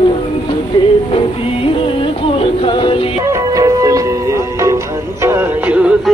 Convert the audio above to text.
जुटेको वीर गोर्खाली। कसले भन्छ यो।